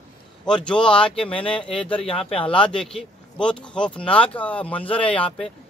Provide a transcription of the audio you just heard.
और जो आके मैंने इधर यहाँ पे हालात देखी, बहुत खौफनाक मंजर है यहाँ पे।